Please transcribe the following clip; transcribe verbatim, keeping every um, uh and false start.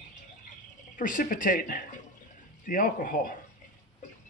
Precipitate the alcohol.